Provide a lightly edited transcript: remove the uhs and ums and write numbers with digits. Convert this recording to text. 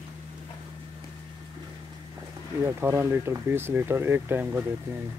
ये 18 litre 20 litre एक time का देती हैं।